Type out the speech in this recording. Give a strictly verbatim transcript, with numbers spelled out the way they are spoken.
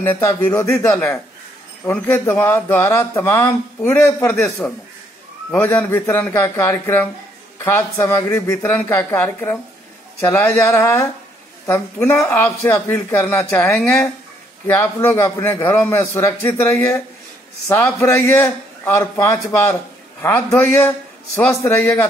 नेता विरोधी दल है, उनके द्वारा तमाम पूरे प्रदेशों में भोजन वितरण का कार्यक्रम, खाद्य सामग्री वितरण का कार्यक्रम चलाया जा रहा है। तो हम पुनः आपसे अपील करना चाहेंगे कि आप लोग अपने घरों में सुरक्षित रहिए, साफ रहिए और पांच बार हाथ धोइए, स्वस्थ रहिएगा।